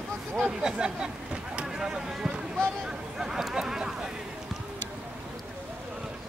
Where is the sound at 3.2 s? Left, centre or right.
Centre.